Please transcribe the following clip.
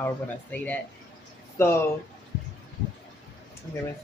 When I say that. So I'm gonna.